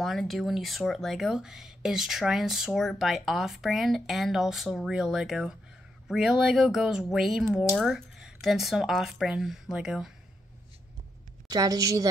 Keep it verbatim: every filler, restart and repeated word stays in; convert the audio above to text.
Want to do when you sort Lego is try and sort by off-brand and also real Lego. Real Lego goes way more than some off-brand Lego. Strategy that